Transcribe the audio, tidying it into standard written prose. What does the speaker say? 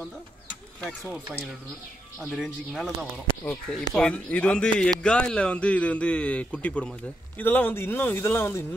வந்தால் மேக்ஸிமம் ஒரு 500 அந்த ரேஞ்சுக்கு மேலே தான் வரும். ஓகே, இப்போ இது வந்து எக்கா இல்லை வந்து இது வந்து குட்டி போடுமா? இது இதெல்லாம் வந்து இன்னும்.